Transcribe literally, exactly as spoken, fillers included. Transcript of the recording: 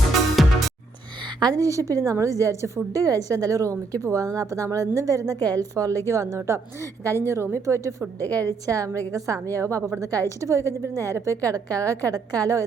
അതിനുശേഷം പിന്നെ നമ്മൾ വിചാരിച്ചു ഫുഡ് കഴിച്ചിട്ട് എന്തായാലും റൂമിലേക്ക് പോകാമെന്ന്. അപ്പോൾ നമ്മളെന്നും വരുന്ന കെ എൽ ഫോറിലേക്ക് വന്നു കേട്ടോ. കാരണം ഇനി റൂമിൽ പോയിട്ട് ഫുഡ് കഴിച്ചാകുമ്പോഴേക്കൊക്കെ സമയമാവും. അപ്പോൾ ഇവിടുന്ന് കഴിച്ചിട്ട് പോയി കഴിഞ്ഞാൽ പിന്നെ നേരെ പോയി കിടക്കാ കിടക്കാലോ.